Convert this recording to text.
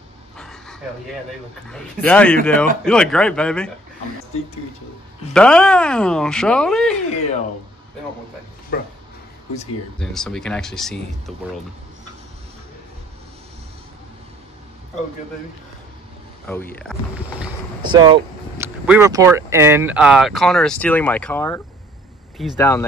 Hell yeah, they look amazing. Yeah, you do. You look great, baby. I'm stick to each other. Damn, shorty. Damn. They don't look like, bro. Who's here? And so we can actually see the world. Oh, good, baby. Oh, yeah. So, we report, and Connor is stealing my car. He's down there.